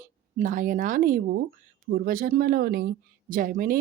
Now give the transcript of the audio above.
నాయనా, నీవు పూర్వజన్మలోని జైమిని.